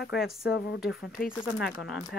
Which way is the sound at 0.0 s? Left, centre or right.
Left.